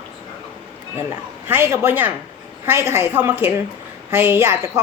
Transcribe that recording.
นั่นล่ะ ไห้ก็บ่ยัง ไห้ก็ให้เขามาเข็น ให้ญาติเจ้าของ